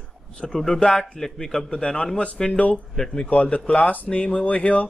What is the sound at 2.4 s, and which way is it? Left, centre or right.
Speech, centre.